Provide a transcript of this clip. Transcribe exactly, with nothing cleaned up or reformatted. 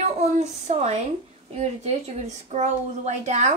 You're on the sign, what you're going to do is you're going to scroll all the way down.